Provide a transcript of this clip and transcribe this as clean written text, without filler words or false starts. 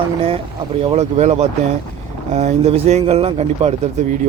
வாங்கினேன், அப்புறம் எவ்வளோக்கு வேலை பார்த்தேன், இந்த விஷயங்கள்லாம் கண்டிப்பாக அடுத்தடுத்த வீடியோ.